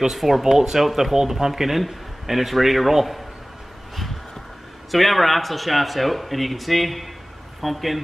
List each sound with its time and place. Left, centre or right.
0.1 s speech: centre
1.1 s speech: centre
4.9 s speech: centre